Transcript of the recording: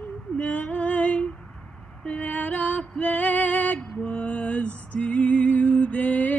Night that our flag was still there.